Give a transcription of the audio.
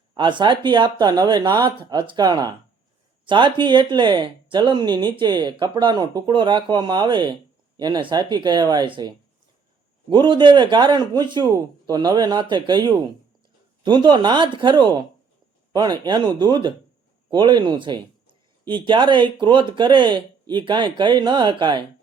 આ સાફી આપતા નવેનાથ અચકાણા. સાફી એટલે ચલમની નીચે કપડાનો ટુકડો રાખવામાં આવે એને સાફી કહેવાય છે. ગુરુદેવે કારણ પૂછ્યું તો નવેનાથે કહ્યું, ધૂંધો નાથ ખરો, પણ એનું દૂધ કોળીનું છે. એ ક્યારેય ક્રોધ કરે એ કાંઈ કહી ન શકાય.